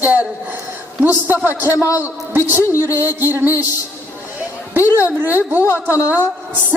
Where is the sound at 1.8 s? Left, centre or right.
Left.